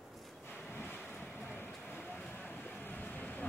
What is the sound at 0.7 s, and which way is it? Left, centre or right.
Vehicle, left.